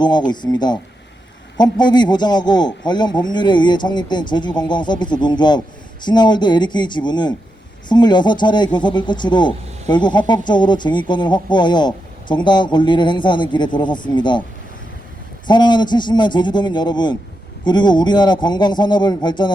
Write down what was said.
노동하고 있습니다. 헌법이 보장하고 관련 법률에 의해 창립된 제주관광서비스 노동조합 신화월드 LEK 지부는 26차례의 교섭을 끝으로 결국 합법적으로 쟁의권을 확보하여 정당한 권리를 행사하는 길에 들어섰습니다. 사랑하는 70만 제주도민 여러분, 그리고 우리나라 관광산업을 발전하는